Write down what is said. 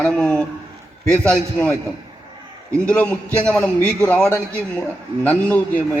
మనము పేరు సాధించుకున్నాం అవుతాం. ఇందులో ముఖ్యంగా మనం మీకు రావడానికి నన్ను.